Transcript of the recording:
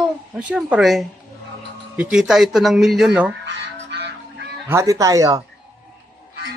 Ah, siyempre. Kikita ito ng milyon, no? Hati tayo.